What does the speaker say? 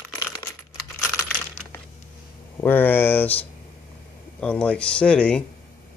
Whereas on Lake City,